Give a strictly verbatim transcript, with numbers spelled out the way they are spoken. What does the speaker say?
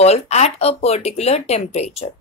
At a particular temperature.